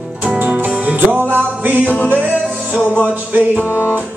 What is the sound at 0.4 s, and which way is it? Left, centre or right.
Music, right.